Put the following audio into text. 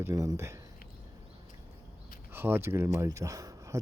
되는데 하직을 말자.